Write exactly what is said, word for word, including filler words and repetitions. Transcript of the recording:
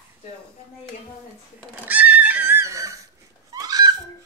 对，我看他以后很欺负他。